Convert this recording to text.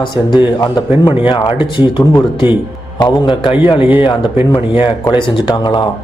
சேர்ந்து அந்த பெண்மணியை அடிச்சு துன்புறுத்தி அவங்க கையாலேயே அந்த பெண்மணியை கொலை செஞ்சுட்டாங்களாம்.